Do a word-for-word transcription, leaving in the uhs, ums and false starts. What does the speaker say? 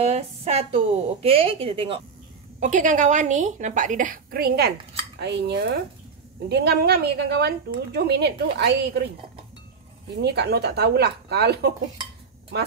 Satu. Okey, kita tengok. Okey kawan-kawan, ni nampak dia dah kering kan airnya. Dia ngam-ngam ya kawan-kawan, tujuh minit tu air kering. Ini Kak Noh tak tahulah kalau.